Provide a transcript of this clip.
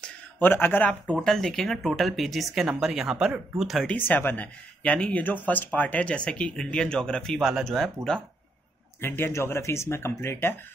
और अगर आप टोटल देखेंगे, टोटल पेजेस के नंबर यहाँ पर 237 है, यानी ये जो फर्स्ट पार्ट है जैसे कि इंडियन ज्योग्राफी वाला जो है पूरा इंडियन ज्योग्राफी इसमें कंप्लीट है।